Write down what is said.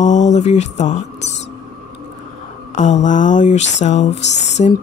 All of your thoughts. Allow yourself simply.